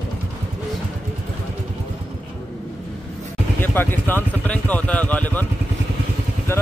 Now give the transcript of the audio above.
ये पाकिस्तान स्प्रिंग का होता है गालिबन। ज़रा।